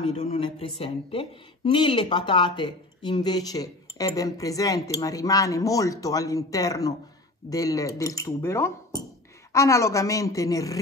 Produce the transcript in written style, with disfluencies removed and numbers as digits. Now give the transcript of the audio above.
Non è presente. Nelle patate invece è ben presente, ma rimane molto all'interno del tubero. Analogamente nel